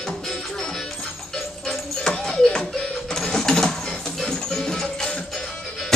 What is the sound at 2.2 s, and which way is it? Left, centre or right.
Music, centre.